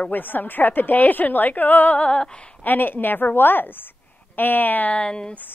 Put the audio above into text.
With some trepidation, like, oh, and it never was. And